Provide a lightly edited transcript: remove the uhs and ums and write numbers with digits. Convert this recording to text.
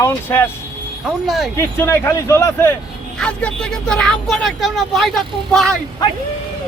খাউন শেষ। খাউন নাই, কিচ্ছু নাই, খালি জল আছে। আজকের থেকে তোর আব্বা ডাকতাম না, ভাই ডাকতাম ভাই। হাই।